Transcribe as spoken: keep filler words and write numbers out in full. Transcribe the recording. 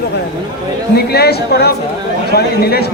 Niklesh Parab, sorry, Nilesh.